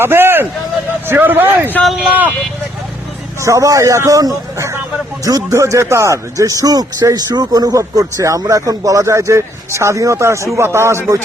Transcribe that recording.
যাবেন? শিওর ভাই? সবাই এখন যুদ্ধ জেতার যে সুখ, সেই সুখ অনুভব করছে। আমরা এখন বলা যায় যে স্বাধীনতার সুবাতাস।